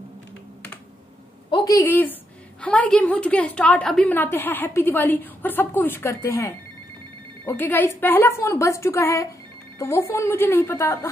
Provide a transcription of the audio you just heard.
Okay guys, हमारी game हो चुकी है स्टार्ट। अभी मनाते हैं हैप्पी दिवाली और सबको विश करते हैं। ओके गाइस, पहला फोन बज चुका है, तो वो फोन मुझे नहीं पता।